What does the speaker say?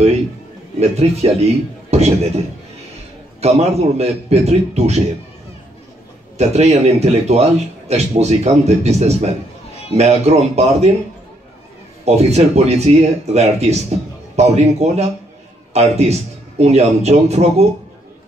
Bëj me tre fjali përshëndetje. Kam ardhur me Petrit Dushi. Të tre janë intelektual, është muzikant dhe biznesmen. Me Agron Bardhin, oficer policie dhe artist. Paulin Kola, artist. Unë jam Gjon Frroku.